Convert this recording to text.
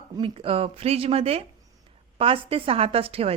फ्रीजमध्ये 5 ते 6 तास ठेवायचं.